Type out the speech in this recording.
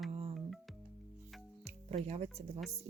проявиться до вас.